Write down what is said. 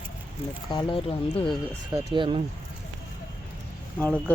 இந்த கலர் வந்து சரியான அழகாக.